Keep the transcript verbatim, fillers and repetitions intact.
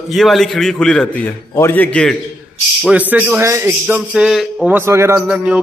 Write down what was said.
ये वाली खिड़की खुली रहती है और ये गेट, तो इससे जो है एकदम से उमस वगैरह अंदर नहीं होगी।